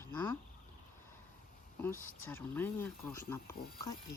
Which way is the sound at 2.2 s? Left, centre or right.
Centre.